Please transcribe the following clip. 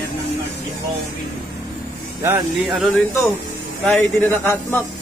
Yan, ni ano rin to. Kaya hindi na nakahatmak.